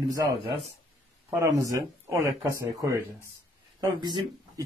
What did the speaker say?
Alacağız. Paramızı oradaki kasaya koyacağız. Tabii bizim